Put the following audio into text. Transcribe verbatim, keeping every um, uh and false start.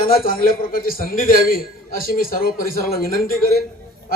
त्यांना चांगल्या प्रकारची संधी द्यावी अशी मी सर्व परिसराला विनंती करेन.